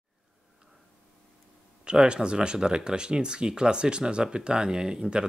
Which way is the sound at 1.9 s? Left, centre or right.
Right.